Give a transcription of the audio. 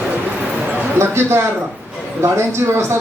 नक्की तयार राहा. गाड्यांची व्यवस्था.